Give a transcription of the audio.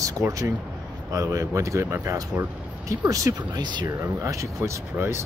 Scorching. By the way, I went to go get my passport. People are super nice here. I'm actually quite surprised.